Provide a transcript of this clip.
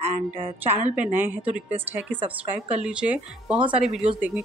And channel पे नए हैं तो रिक्वेस्ट है कि सब्सक्राइब कर लीजिए। बहुत सारे वीडियोस देखने।